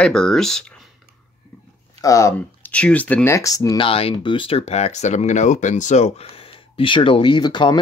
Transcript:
Choose the next 9 booster packs that I'm going to open. So be sure to leave a comment.